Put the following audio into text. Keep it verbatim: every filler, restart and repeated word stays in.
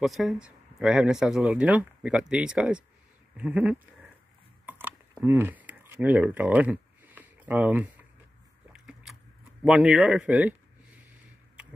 Sports fans, we're having ourselves a little dinner. We got these guys. Mmm, these are delicious. Um, one euro for these.